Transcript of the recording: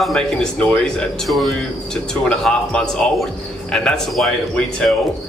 Making this noise at 2 to 2.5 months old, and that's the way that we tell